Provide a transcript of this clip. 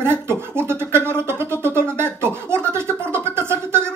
Urda.